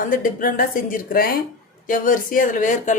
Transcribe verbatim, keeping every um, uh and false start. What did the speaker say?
வந்து டிஃப்ரெண்ட்டாக செஞ்சுருக்கிறேன். ஜவ்வரிசி அதில் வேர்க்கடலை.